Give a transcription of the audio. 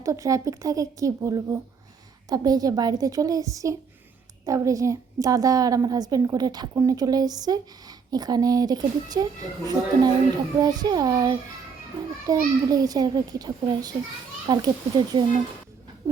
এত ট্রাফিক থাকে কি বলবো। তারপরে এই যে বাড়িতে চলে এসেছি। তারপরে যে দাদা আর আমার হাজব্যান্ড করে ঠাকুর নিয়ে চলে এসেছে, এখানে রেখে দিচ্ছে। সত্যনারায়ণ ঠাকুর আছে, আর একটা ভুলে গেছি আর একটা কী ঠাকুর আছে কালকে পুজোর জন্য।